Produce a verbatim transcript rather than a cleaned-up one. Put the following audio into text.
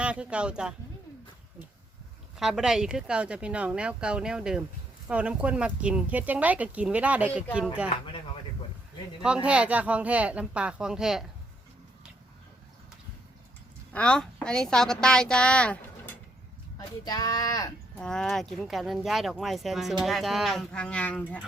คือเก่าจ้ะ ขาดบ่ได้อีกคือเก่าจ้ะพี่น้องแนวเก่าแนวเดิมเป่าน้ำข้นมากินเฮ็ดจังได้ก็กินเวลาใดก็กินจ้ะ ไม่ได้เขามาจากคนเล่นอยู่ ของแท้จ้ะของแท้น้ำปลาของแท้ เอาอันนี้สาวกระต่ายจ้า สวัสดีจ้า จ้ากินกันนั่นย้ายดอกไม้แสนสวยจ้า พังงาง